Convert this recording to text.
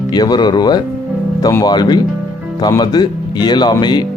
எவரொருவர் தம் வாழ்வில் தமது இயலாமையை